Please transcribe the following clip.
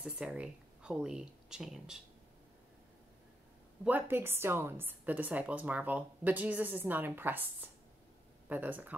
Necessary holy change. What big stones, the disciples marvel, but Jesus is not impressed by those